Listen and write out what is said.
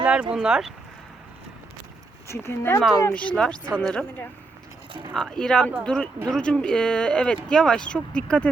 Bunlar. Çünkü nem almışlar sanırım. İrem, Durucum, evet yavaş, çok dikkat.